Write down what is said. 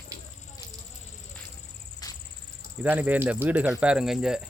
இதான் இப்போ இந்த வீடுகள் பாருங்க. இங்கே.